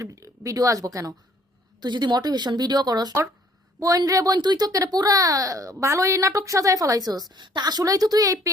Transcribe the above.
Video আসবো কেন? তুই যদি মোটিভেশন ভিডিও করস। বোন রে বোন, তুই তো পুরা ভালোই নাটক সাজায় ফেলাইছস। তা আসলেই তো তুই এই।